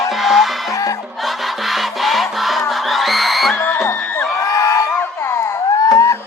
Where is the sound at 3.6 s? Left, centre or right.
Left.